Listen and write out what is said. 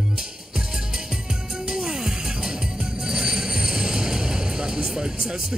Wow! That was fantastic.